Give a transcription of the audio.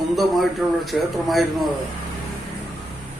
സ്വന്തമായിട്ടുള്ള ക്ഷേത്രമായിരുന്നു അത്.